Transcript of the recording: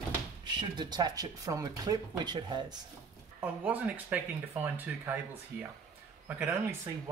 Should detach it from the clip, which it has. I wasn't expecting to find two cables here. I could only see